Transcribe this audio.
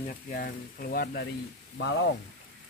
Banyak yang keluar dari balong.